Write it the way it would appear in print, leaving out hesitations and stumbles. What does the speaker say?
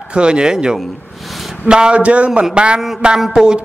ឃើញទេញោម? ដល់យើងមិនបានដាំពូជ។